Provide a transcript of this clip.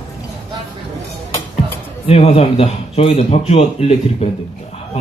네, 감사합니다. 저희는 박주원 일렉트릭 밴드입니다.